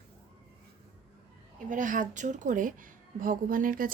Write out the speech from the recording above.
এবারে হাত জোড় করে ভগবানের কাছে।